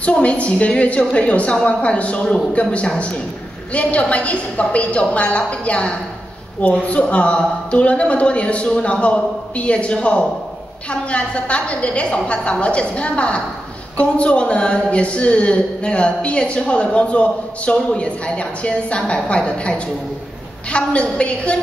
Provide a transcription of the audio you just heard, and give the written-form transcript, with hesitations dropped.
做没几个月就可以有上万块的收入，我更不相信。 เรียนจบมา 20 กว่าปีจบมารับปริญญา 我读了那么多年书，然后毕业之后， ทำงานสตาร์ทเงินเดือนได้ 2,375 บาท 工作呢也是那个毕业之后的工作收入也才2300块的泰铢。 ทำ1ปีขึ้น。